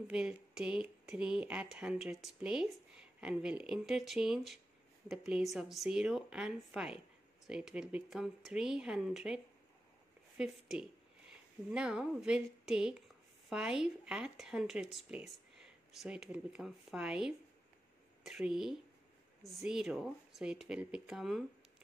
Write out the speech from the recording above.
We'll take 3 at hundreds place and we'll interchange the place of 0 and 5. So it will become 350. Now we'll take 5 at hundreds place. So it will become 5, 3, 0. So it will become